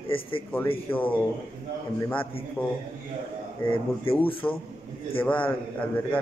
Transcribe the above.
Este colegio emblemático, multiuso, que va a albergar